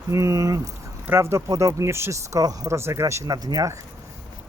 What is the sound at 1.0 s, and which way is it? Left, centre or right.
Speech, right.